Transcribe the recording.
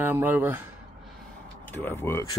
Land Rover. Do have workshop.